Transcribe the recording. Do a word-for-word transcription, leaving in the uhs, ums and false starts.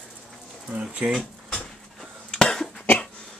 Okay.